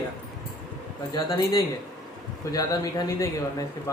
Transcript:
बस ज़्यादा नहीं देंगे, तो ज़्यादा मीठा नहीं देंगे वरना इसके बाद।